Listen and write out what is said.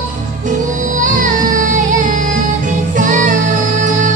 Buaya.